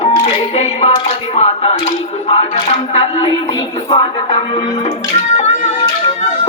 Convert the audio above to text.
జై జై వాసవి మాత, నీకు స్వాగతం తల్లి, నీకు స్వాగతం.